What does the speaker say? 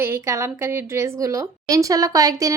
এই কালামকারীর ড্রেসগুলো। ইনশাল্লাহ কয়েকদিনের।